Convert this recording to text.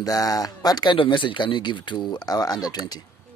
What kind of message can you give to our under 20?